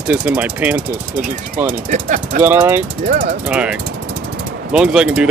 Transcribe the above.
This in my panties because it's funny. Is that all right? Yeah. All right. As long as I can do